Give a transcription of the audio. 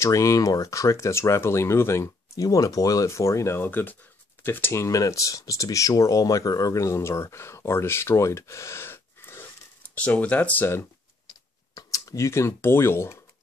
stream or a creek that's rapidly moving, you want to boil it for, a good 15 minutes just to be sure all microorganisms are destroyed. So with that said, you can boil.